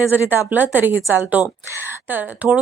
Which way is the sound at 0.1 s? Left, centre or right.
Right.